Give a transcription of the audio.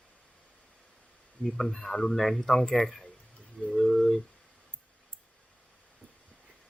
มีปัญหารุนแรงที่ต้องแก้ไขเลย